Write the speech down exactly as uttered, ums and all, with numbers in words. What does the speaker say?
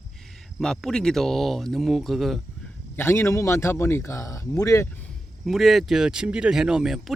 막 뿌리기도 너무 그거 양이 너무 많다 보니까 물에 물에 저 침지를 해 놓으면 뿌리.